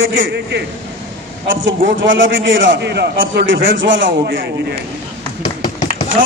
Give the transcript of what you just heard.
लेके अब तो गोठ वाला भी नहीं रहा, अब तो डिफेंस वाला हो गया है।